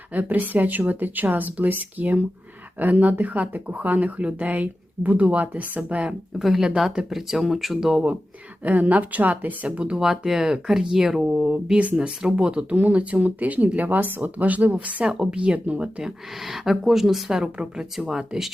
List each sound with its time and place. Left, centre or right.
0.1 s speech: right
6.4 s a woman's voice: centre
8.6 s speech: right
10.0 s a woman's voice: centre
11.8 s speech: right
15.0 s a woman's voice: centre
15.4 s speech: right
16.0 s a woman's voice: centre